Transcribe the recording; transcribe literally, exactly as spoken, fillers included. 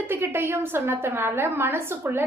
கிட்டையும் சொன்னதுனால மனசுக்குள்ள.